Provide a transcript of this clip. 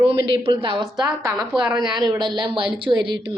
റൂമിന്റെ ഇപ്പോഴത്തെ അവസ്ഥ. തണുപ്പ് കാരണം ഞാൻ ഇവിടെ എല്ലാം വലിച്ചു വാരിയിട്ട്.